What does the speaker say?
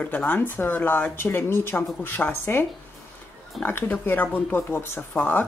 De lanț. La cele mici am făcut 6. Da, cred că era bun tot 8 să fac.